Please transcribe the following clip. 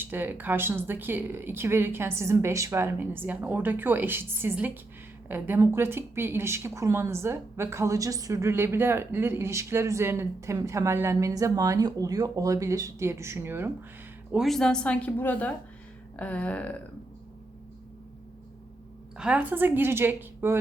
İşte karşınızdaki 2 verirken sizin 5 vermeniz, yani oradaki o eşitsizlik demokratik bir ilişki kurmanızı ve kalıcı sürdürülebilir ilişkiler üzerine temellenmenize mani oluyor olabilir diye düşünüyorum. O yüzden sanki burada hayatınıza girecek böyle.